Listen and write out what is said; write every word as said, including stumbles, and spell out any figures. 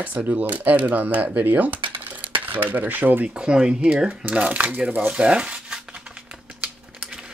I do a little edit on that video, so I better show the coin here and not forget about that.